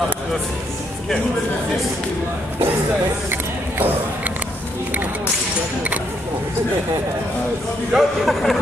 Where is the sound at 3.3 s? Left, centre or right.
Right.